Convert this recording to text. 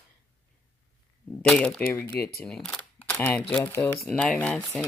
They are very good to me. I enjoyed those 99 cents.